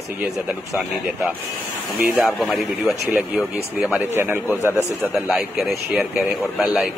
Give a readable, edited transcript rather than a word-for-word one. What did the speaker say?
से ये ज़्यादा नुकसान नहीं देता। उम्मीद है आपको हमारी वीडियो अच्छी लगी होगी, इसलिए हमारे चैनल को ज़्यादा से ज़्यादा लाइक करें, शेयर करें और बेल आइकन।